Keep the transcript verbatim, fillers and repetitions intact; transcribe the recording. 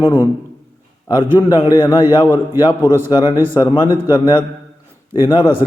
म्हणून अर्जुन डांगळे यांना यावर या पुरस्काराने सन्मानित करण्यात येणार असल्याचे.